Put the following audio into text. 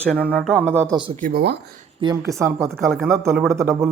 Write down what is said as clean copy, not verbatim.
చేయనున్నట్టు Annadata Sukhibhava, PM Kisan పథకాల కింద తొలి విడత డబ్బులు.